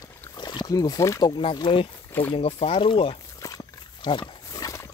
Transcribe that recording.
คืนก็ฝนตกหนักเลย ตกอย่างกับฟ้ารั่ว ครับ